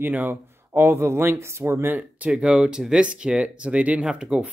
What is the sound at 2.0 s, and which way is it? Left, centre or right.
Speech, right.